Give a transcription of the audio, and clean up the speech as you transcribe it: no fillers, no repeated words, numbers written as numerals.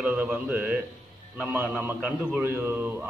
வந்து நம்ம.